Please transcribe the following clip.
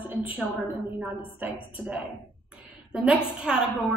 In children in the United States today. The next category.